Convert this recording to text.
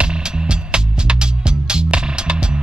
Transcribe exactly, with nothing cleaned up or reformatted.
(no speech)